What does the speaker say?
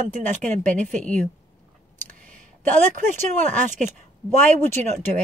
Something that's going to benefit you. The other question I want to ask is, why would you not do it?